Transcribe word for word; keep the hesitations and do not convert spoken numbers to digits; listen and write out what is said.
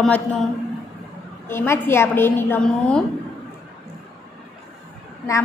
રમતનું. એમાંથી આપણે નીલમનું નામ.